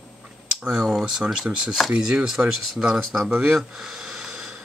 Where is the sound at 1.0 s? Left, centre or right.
Centre.